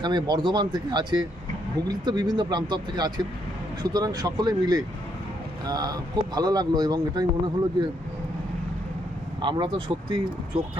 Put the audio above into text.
এখানে বর্ধমান থেকে আছে, হুগলিতে বিভিন্ন প্রান্তর থেকে আছে। সুতরাং সকলে মিলে খুব ভালো লাগলো এবং এটাই মনে হলো যে আমরা তো সত্যি চোখ।